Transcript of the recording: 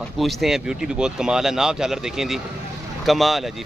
पूछते हैं, ब्यूटी भी बहुत कमाल है, नाफ झालर देखें जी, कमाल है जी।